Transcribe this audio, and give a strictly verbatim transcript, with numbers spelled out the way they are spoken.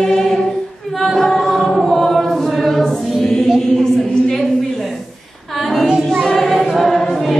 That all wars will cease, and death we live, and each shepherd.